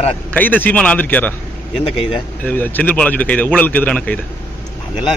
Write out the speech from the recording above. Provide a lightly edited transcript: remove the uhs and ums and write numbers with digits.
கைதை சீமான் ஆதரிக்காரா? எந்த கைதை? செந்தில் பாலாஜியோட கைதை, ஊழலுக்கு எதிரான கைதை. அதெல்லாம்.